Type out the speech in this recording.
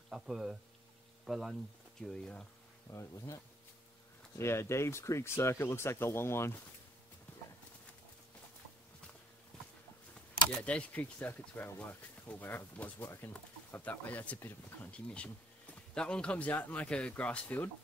Upper Ballangeich, right, wasn't it? Yeah, Dave's Creek Circuit looks like the long one. Yeah, Dave's Creek Circuit's where I work, or where I was working up that way. That's a bit of a cunty mission. That one comes out in like a grass field.